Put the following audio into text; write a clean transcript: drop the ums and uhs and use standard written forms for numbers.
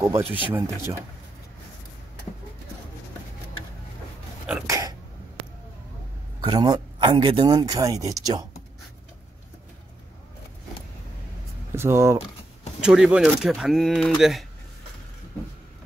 꼽아주시면 되죠. 이렇게. 그러면 안개등은 교환이 됐죠. 그래서 조립은 이렇게 반대.